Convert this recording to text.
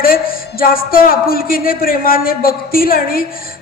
जास्त आपुलकीने, प्रेमाने बघतील आणि.